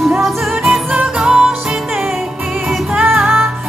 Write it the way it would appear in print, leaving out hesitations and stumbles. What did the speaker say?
らずに過ごしていた。